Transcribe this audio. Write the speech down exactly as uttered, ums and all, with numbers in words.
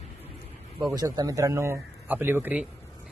बघू शकता मित्रांनो, आपली बकरी.